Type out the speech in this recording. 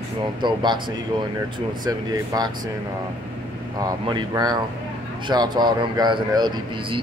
We're gonna throw Boxing Ego in there too, and 78 Boxing, Money Brown. Shout out to all them guys in the LDBZ